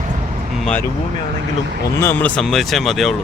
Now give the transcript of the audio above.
മരുഭൂമിയാണെങ്കിലും ഒന്ന് നമ്മൾ സമ്മതിച്ചേ മതിയാവുള്ളൂ.